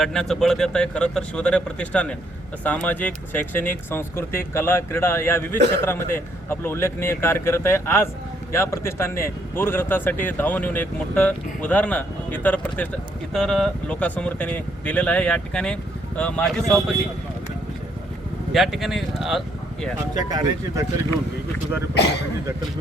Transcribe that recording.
लढण्याचं बळ देत आहे. खरं तर शिवधैर्य प्रतिष्ठान सामाजिक, शैक्षणिक, सांस्कृतिक, कला, क्रीडा या विविध क्षेत्रामध्ये आपलं उल्लेखनीय कार्य करत आहे. आज या प्रतिष्ठानने पूरग्रस्तासाठी धावून येऊन एक मोठं उदाहरण इतर लोकांसमोर त्यांनी दिलेलं आहे. या ठिकाणी माजी सभापती या ठिकाणी या. आमच्या कार्याची दखल घेऊन, योगी सुधारे प्रतिष्ठानची दखल घेऊन.